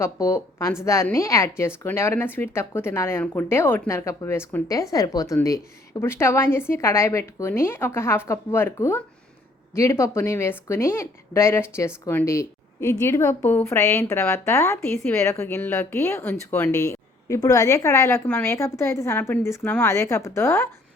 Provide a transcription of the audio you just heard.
Cup పంచదారని add చేసుకోండి. ఎవరైనా sweet తక్కువ తినాలి అనుకుంటే 1.5 కప్పు వేసుకుంటే సరిపోతుంది. ఇప్పుడు స్టవ్ ఆన్ చేసి కడాయి పెట్టుకుని ఒక హాఫ్ కప్పు వరకు జీడిపప్పుని వేసుకుని డ్రై రోస్ట్ చేసుకోండి. ఈ జీడిపప్పు ఫ్రై అయిన తర్వాత తీసి వేరొక గిన్నెలోకి ఉంచుకోండి. ఇప్పుడు అదే కడాయిలోకి మనం ఏ కప్పుతో అయితే శనగపిండి తీసుకున్నామో అదే కప్పుతో